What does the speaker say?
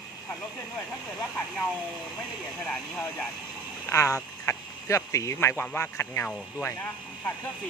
ขัดลบเส้นด้วย ถ้าเกิดว่าขัดเงาไม่ละเอียดขนาดนี้ครับอาจารย์ ขัดเคลือบสีหมายความว่าขัดเงาด้วย นะขัดเคลือบสี